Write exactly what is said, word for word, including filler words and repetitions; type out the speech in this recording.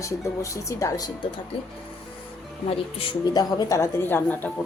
সিদ্ধ বসিয়েছি, ডাল সিদ্ধ থাকলে আমার একটু সুবিধা হবে তাড়াতাড়ি রান্নাটা করতে।